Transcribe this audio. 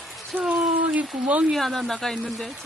저기 구멍이 하나 나가 있는데.